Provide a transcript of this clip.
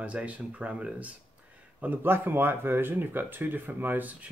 Parameters. On the black and white version, you've got two different modes to